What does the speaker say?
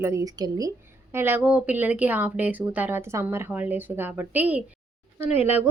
తీసుకెళ్ళి. ఎలాగో పిల్లలకి హాఫ్ డేస్, తర్వాత సమ్మర్ హాలిడేస్ కాబట్టి మనం ఎలాగో.